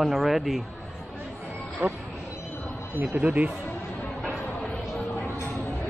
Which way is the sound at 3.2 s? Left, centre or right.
Right.